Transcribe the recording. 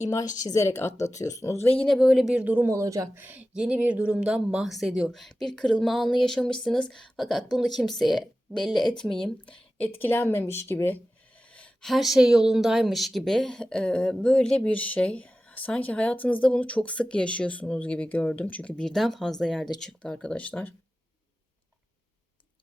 İmaj çizerek atlatıyorsunuz ve yine böyle bir durum olacak. Yeni bir durumdan bahsediyor. Bir kırılma anı yaşamışsınız fakat bunu kimseye belli etmeyeyim, etkilenmemiş gibi, her şey yolundaymış gibi böyle bir şey. Sanki hayatınızda bunu çok sık yaşıyorsunuz gibi gördüm. Çünkü birden fazla yerde çıktı arkadaşlar.